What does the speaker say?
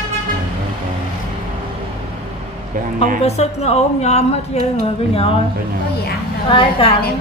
Không có sức nó ốm nhom hết chứ người cái nhỏ. Có gì ăn đâu. Ai càng.